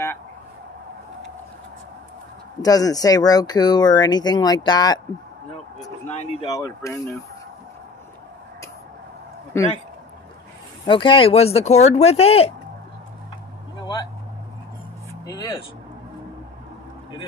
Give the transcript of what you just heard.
Doesn't say Roku or anything like that. Nope, it was $90 brand new. Okay. Okay, was the cord with it? You know what? It is. It